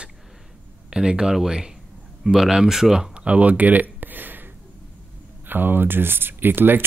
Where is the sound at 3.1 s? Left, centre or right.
Right.